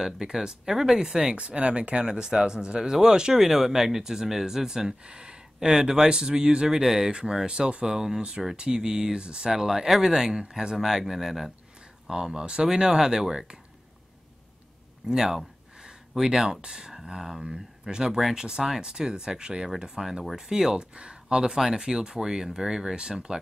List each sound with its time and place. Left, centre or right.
0.0 s speech: centre
1.3 s speech: right
2.0 s speech: centre
9.5 s speech: centre
15.1 s a sound: centre
16.4 s speech: right
20.9 s speech: right; by 22.9 s centre